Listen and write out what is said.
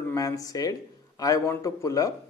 Man said, "I want to pull up.